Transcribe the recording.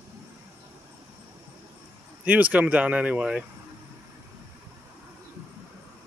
He was coming down anyway.